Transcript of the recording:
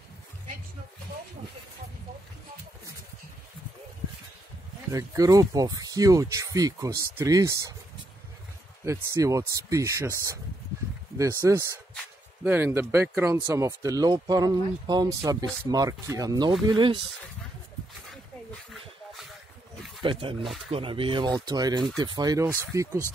A group of huge ficus trees. Let's see what species this is. There in the background, some of the low palms are Bismarckia nobilis. I bet I'm not gonna be able to identify those ficus.